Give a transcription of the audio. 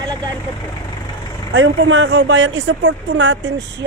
Alagaan ko po. Ayun po mga kaubayan, isupport po natin siya.